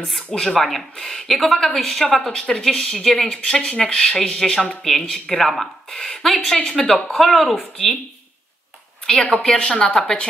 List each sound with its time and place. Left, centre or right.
0.3 s speech: centre
9.0 s speech: centre